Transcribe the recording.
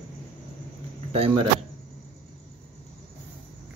Timer है।